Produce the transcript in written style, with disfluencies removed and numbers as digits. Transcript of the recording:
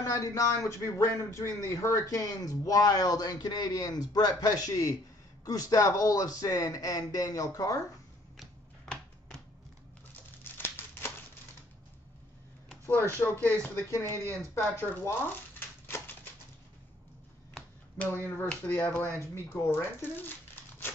99, which will be random between the Hurricanes, Wild, and Canadiens, Brett Pesce, Gustav Olofsson, and Daniel Carr. Flair Showcase for the Canadiens, Patrick Roy. Miller Universe for the Avalanche, Mikko Rantanen.